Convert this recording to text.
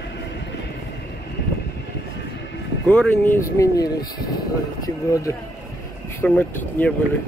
Горы не изменились за эти годы, что мы тут не были.